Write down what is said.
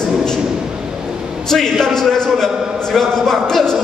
容许。所以当时来说呢，希望古巴各族。